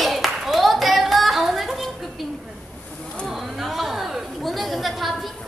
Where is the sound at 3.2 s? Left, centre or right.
Centre.